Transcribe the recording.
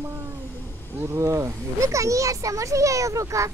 Ура! Наконец-то, можно я ее в руках?